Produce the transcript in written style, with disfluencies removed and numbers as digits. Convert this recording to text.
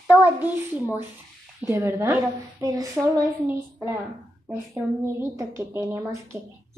Todísimos. ¿De verdad? Pero solo es nuestro miedito que tenemos que.